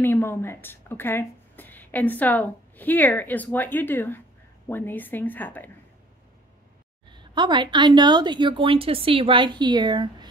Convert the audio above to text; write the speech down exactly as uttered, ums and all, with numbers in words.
Any moment, okay? And so here is what you do when these things happen. All right, I know that you're going to see right here.